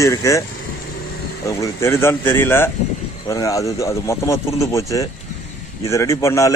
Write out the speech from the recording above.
இருக்கு. அது உங்களுக்கு தெரியுதான்னு தெரியல பாருங்க. அது மொத்தமாக துருந்து போச்சு. இதை ரெடி பண்ணாலே.